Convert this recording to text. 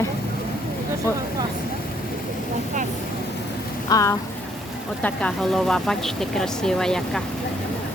А отака голова, бачите, красива яка.